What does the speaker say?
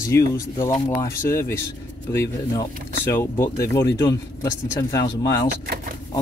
Used the long life service, believe it or not. So, but they've only done less than 10,000 miles.